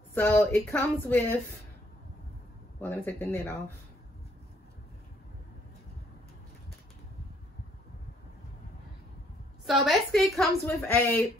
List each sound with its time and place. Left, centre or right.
0.1 s speech: centre
2.8 s speech: centre
9.7 s a woman's voice: centre